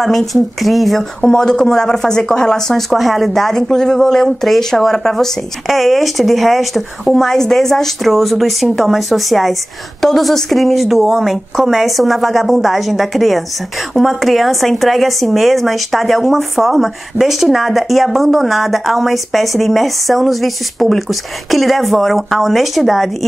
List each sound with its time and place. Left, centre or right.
0.0 s speech: centre
1.2 s speech: centre
2.9 s speech: centre